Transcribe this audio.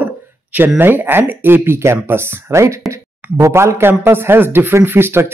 Chennai and AP campus, right? Bhopal campus has different fee structure.